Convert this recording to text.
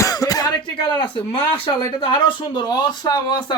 এই আরেকটি কালার আছে, মাশাআল্লাহ, এটা তো আরো সুন্দর, অসাম অসাম।